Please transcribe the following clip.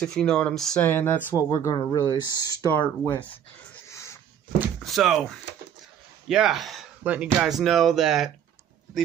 If you know what I'm saying, that's what we're going to really start with. So, yeah, letting you guys know that the